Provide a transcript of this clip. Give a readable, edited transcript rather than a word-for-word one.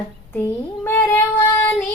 ಭಕ್ತಿ ಮೆರವ.